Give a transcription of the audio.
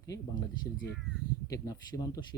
বাংলাদেশের যে টেকনাফ সীমান্ত, সেই